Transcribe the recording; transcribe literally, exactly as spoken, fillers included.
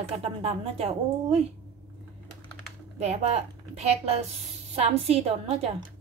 ก็ดำๆนะจ๊ะโอ้ย แบบว่าแพ็คละสามสี่ดอลเนาะจ้ะ